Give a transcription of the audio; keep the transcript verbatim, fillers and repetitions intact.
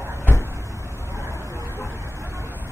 (no speech)